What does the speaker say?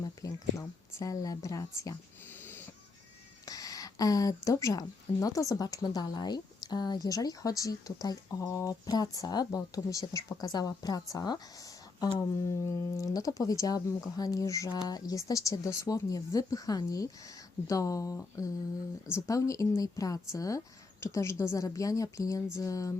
Piękno, celebracja. Dobrze, no to zobaczmy dalej. Jeżeli chodzi tutaj o pracę, bo tu mi się też pokazała praca, no to powiedziałabym, kochani, że jesteście dosłownie wypychani do zupełnie innej pracy, czy też do zarabiania pieniędzy.